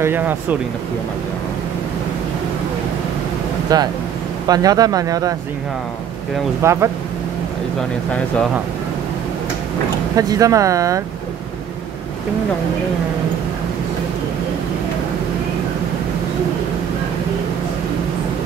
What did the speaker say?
一样啊，树林的普悠玛在板桥站，板桥站11号9点58分，13年3月12号，开启闸门，叮咚叮。